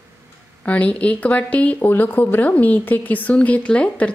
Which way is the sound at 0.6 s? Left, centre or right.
Centre.